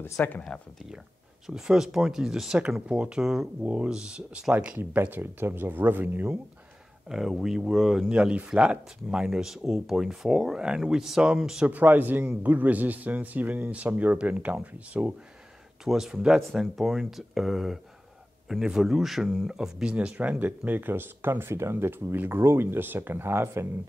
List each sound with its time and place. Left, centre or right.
0.0 s speech: left
1.5 s speech: centre
4.7 s speech: right
7.1 s speech: centre
8.1 s speech: centre
11.6 s speech: right
15.8 s speech: centre; by 23.7 s right